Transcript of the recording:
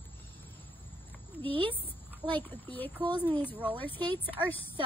These like vehicles and these roller skates are so